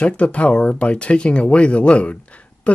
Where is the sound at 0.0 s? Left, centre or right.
Left.